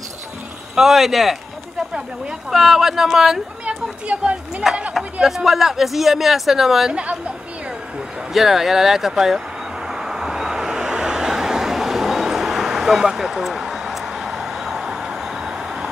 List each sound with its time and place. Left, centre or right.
0.7 s speech: centre
2.5 s speech: centre
3.6 s speech: right
5.2 s speech: centre
6.9 s speech: right
8.3 s speech: centre
9.8 s vehicle: centre